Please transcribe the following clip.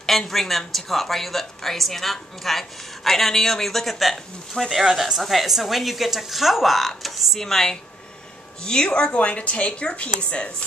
And bring them to co-op. Are you seeing that? Okay. All right, now Naomi, look at that. Point the arrow at this. Okay, so when you get to co-op, you are going to take your pieces.